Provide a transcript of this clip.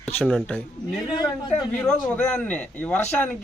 ఉంటాయి. నెర్రులు అంటే ఈ రోజు ఉదయాన్నే ఈ వర్షానికి.